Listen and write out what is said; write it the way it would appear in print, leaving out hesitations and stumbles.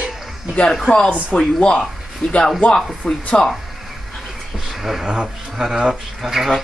You gotta crawl before you walk. You gotta walk before you talk. Shut up, shut up, shut up.